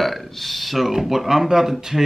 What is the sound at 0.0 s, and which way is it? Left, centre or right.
Speech, centre.